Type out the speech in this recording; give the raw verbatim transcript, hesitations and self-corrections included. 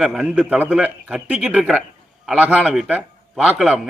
ரெண்டு தளத்தில் கட்டிக்கிட்டு இருக்கிற அழகான வீட்டை பார்க்கலாமுங்க.